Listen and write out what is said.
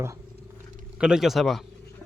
Colour कसा आहे बघा.